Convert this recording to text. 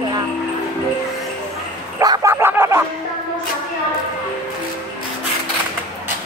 了。